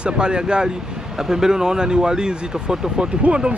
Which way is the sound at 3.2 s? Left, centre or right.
Right.